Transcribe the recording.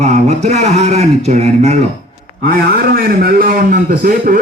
వజ్రాల హారాన్ని ఇచ్చాడు ఆయన మెడలో. ఆ హారం ఆయన మెడలో ఉన్నంతసేపు.